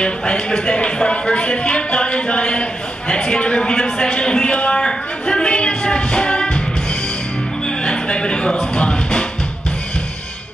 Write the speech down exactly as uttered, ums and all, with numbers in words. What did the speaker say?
I think we're stepping for our first set here, Don and Don, and together with Rhythm Section, we are the Main Attraction. Let's back with the girls' Squad.